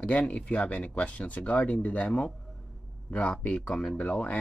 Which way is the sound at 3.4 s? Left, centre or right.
Left.